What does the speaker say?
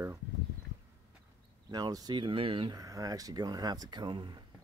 Now to see the moon, I'm actually gonna have to come